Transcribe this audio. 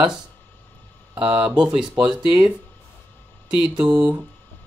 Both is positive, T2.